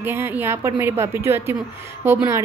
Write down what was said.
हैं। यहाँ पर मेरी भाभी जो थी वो बना।